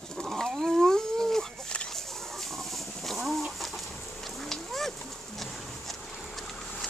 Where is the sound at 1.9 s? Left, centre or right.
Centre.